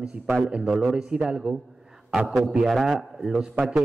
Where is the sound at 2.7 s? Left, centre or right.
Centre.